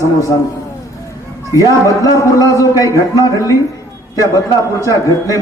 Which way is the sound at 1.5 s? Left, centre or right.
Left.